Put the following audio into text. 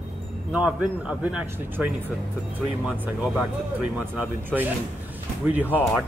No, I've been actually training for 3 months. I go back for 3 months and I've been training really hard.